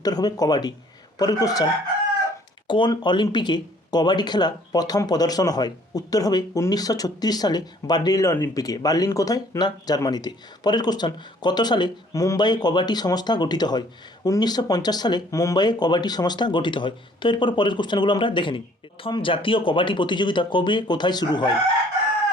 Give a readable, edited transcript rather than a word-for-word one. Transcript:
উত্তর হবে কবাডি। পরের কোশ্চেন, কোন অলিম্পিকে কবাডি খেলা প্রথম প্রদর্শন হয়? উত্তর হবে 1936 সালে বার্লিন অলিম্পিকে। বার্লিন কোথায়? না জার্মানিতে। পরের কোশ্চেন, কত সালে মুম্বাইয়ে কবাডি সংস্থা গঠিত হয়? 1950 সালে মুম্বাইয়ে কবাডি সংস্থা গঠিত হয়। তো এরপর পরের কোশ্চেনগুলো আমরা দেখে নিই। প্রথম জাতীয় কবাডি প্রতিযোগিতা কবে কোথায় শুরু হয়?